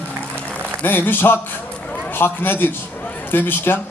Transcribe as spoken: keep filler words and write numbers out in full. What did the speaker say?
Neymiş hak? Hak nedir? Demişken.